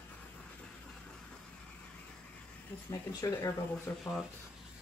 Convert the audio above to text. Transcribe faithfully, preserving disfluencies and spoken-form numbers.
Just making sure the air bubbles are popped.